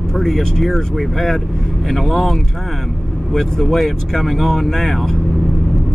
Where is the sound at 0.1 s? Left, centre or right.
Centre.